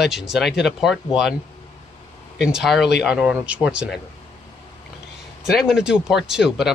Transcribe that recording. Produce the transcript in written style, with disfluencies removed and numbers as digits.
Legends, and I did a part one entirely on Arnold Schwarzenegger. Today I'm going to do a part two, but